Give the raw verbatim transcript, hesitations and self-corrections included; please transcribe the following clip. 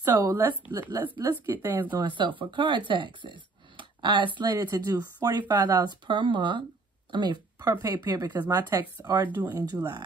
So let's, let's, let's get things going. So for car taxes, I slated to do forty-five dollars per month. I mean, per pay period, because my taxes are due in July.